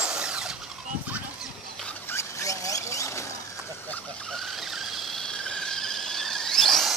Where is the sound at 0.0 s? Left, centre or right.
Centre.